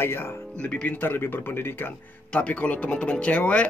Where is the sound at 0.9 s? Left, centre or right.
Left.